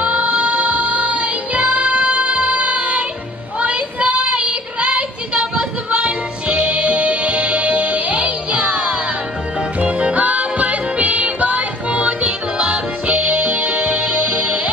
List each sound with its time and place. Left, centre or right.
0.0 s music: right
3.5 s child singing: right
9.8 s music: right